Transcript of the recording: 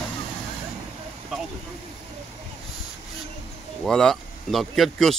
Voilà, dans quelques